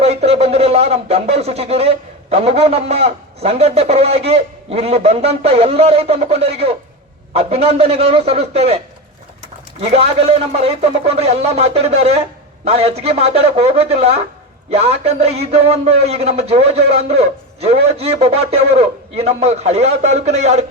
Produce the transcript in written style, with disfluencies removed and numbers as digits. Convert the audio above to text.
ರೈತರೇ ಬಂದಿರಲ್ಲ, ನಮ್ಮ ಬೆಂಬಲ ಸೂಚಿಸಿದಿರಿ. ತಮಗೂ ನಮ್ಮ ಸಂಘಟನೆ ಪರವಾಗಿ ಇಲ್ಲಿ ಬಂದಂತ ಎಲ್ಲ ರೈತ ಮುಖಂಡರಿಗೂ ಅಭಿನಂದನೆಗಳನ್ನು ಸಲ್ಲಿಸ್ತೇವೆ. ಈಗಾಗಲೇ ನಮ್ಮ ರೈತ ಮುಖಂಡರು ಎಲ್ಲ ಮಾತಾಡಿದ್ದಾರೆ. ನಾನು ಹೆಚ್ಚಿಗೆ ಮಾತಾಡಕ್ ಹೋಗೋದಿಲ್ಲ. ಯಾಕಂದ್ರೆ ಇದು ಒಂದು ಈಗ ನಮ್ಮ ಜಿವೋಜಿ ಅವರು ಅಂದ್ರು, ಜಿವೋಜಿ ಬೊಬಾಟಿ ಅವರು ಈ ನಮ್ಮ ಹಳಿಯಾಳ ತಾಲೂಕಿನ ಎರಡು.